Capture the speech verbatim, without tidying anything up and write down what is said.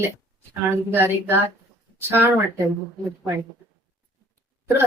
छान गारीगार छान वाटतंय पाणी. तर.